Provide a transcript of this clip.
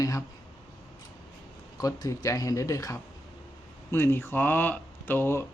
ครับ กดถืกใจให้เด้อครับ มื้อนี้ขอโต